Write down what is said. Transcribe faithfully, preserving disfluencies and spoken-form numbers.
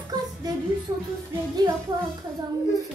Kaç dedi? yüz otuz yedi yapar kazanmışsın.